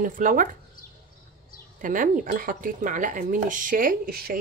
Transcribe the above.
Flour. تمام، يبقى أنا حطيت معلقه من الشاي.